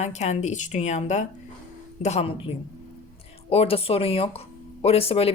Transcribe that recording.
Kendi iç dünyamda daha mutluyum. Orada sorun yok. Orası böyle.